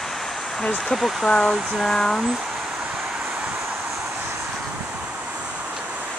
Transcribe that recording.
There's a couple clouds around.